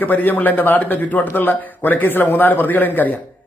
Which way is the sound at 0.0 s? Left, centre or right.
Left.